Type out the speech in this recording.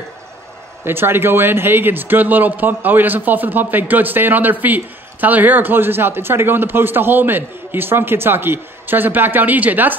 They try to go in. Hagans, good little pump. Oh, he doesn't fall for the pump fake. Good, staying on their feet. Tyler Herro closes out. They try to go in the post to Holman. He's from Kentucky. Tries to back down EJ. That's